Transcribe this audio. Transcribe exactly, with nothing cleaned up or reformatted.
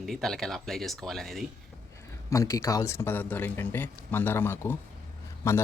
తలకి ఎలా అప్లై చేసుకోవాలనేది. మనకి కావాల్సిన పదార్థాలు ఏంటంటే మందారం ఆకు, మందార.